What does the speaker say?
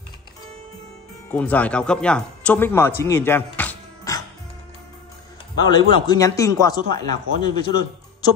Côn rời cao cấp nhá. Chốt mic M9000 cho em. Bao lấy vui lòng cứ nhắn tin qua số thoại là có nhân viên chốt đơn. Chốt.